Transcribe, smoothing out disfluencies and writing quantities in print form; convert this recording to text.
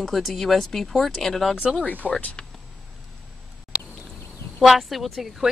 Includes a USB port and an auxiliary port. Lastly, we'll take a quick